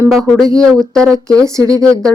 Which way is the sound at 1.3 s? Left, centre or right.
Right.